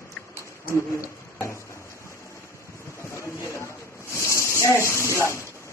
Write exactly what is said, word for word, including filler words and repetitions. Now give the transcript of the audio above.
Eh,